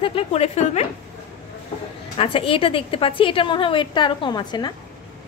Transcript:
থাকলে করে ফেলবেন। আচ্ছা, এটা দেখতে পাচ্ছি, এটার মনে হয় ওয়েটটা আরো কম আছে না?